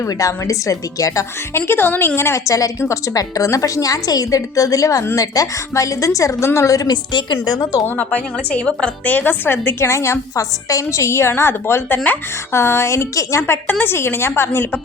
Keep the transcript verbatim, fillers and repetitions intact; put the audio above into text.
വിടാൻ വേണ്ടി ശ്രദ്ധിക്കുക കേട്ടോ. എനിക്ക് തോന്നുന്നു ഇങ്ങനെ വെച്ചാലായിരിക്കും കുറച്ച് ബെറ്റർ എന്ന്. പക്ഷെ ഞാൻ ചെയ്തെടുത്തതിൽ വന്നിട്ട് വലുതും ചെറുതും എന്നുള്ളൊരു മിസ്റ്റേക്ക് ഉണ്ടെന്ന് തോന്നുന്നു. അപ്പോൾ ഞങ്ങൾ ചെയ്യുമ്പോൾ പ്രത്യേകം ശ്രദ്ധിക്കണേ. ഞാൻ ഫസ്റ്റ് ടൈം ചെയ്യുകയാണ്. അതുപോലെ തന്നെ എനിക്ക് ഞാൻ പെട്ടെന്ന് ചെയ്യണം. ഞാൻ പറഞ്ഞില്ല, ഇപ്പം.